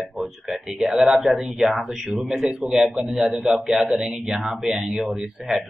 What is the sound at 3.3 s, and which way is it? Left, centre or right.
Speech, right.